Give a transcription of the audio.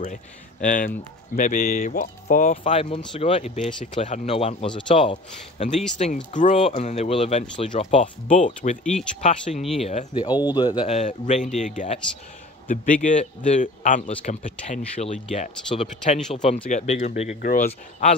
Maybe, what, 4 or 5 months ago, he basically had no antlers at all. And these things grow and then they will eventually drop off. But with each passing year, the older that a reindeer gets, the bigger the antlers can potentially get. So the potential for them to get bigger and bigger grows as